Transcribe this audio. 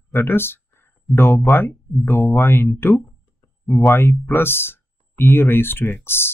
That is dou by dou y into y plus e raised to x.